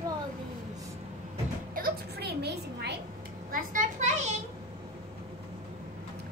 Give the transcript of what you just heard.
All these. It looks pretty amazing, right? Let's start playing.